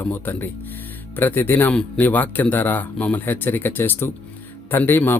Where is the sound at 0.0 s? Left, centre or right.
Left.